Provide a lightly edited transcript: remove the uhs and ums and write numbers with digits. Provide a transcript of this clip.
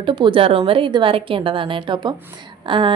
പൂജാ room വരെ ഇത് വരയ്ക്കേണ്ടതാണ് കേട്ടോ. അപ്പോൾ